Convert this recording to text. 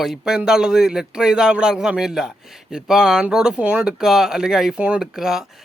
ഇപ്പം എന്താ ഉള്ളത്? ലെറ്റർ എഴുതാൻ ഇവിടെ ആർക്കും സമയമില്ല. ഇപ്പം ആൻഡ്രോയിഡ് ഫോൺ എടുക്കുക, അല്ലെങ്കിൽ ഐഫോൺ എടുക്കുക.